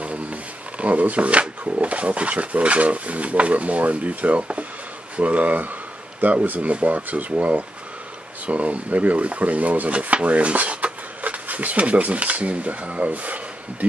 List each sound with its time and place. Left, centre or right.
0.0 s speech: right